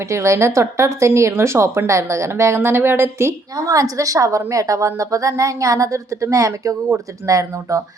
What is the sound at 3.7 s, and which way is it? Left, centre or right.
A woman's voice, right.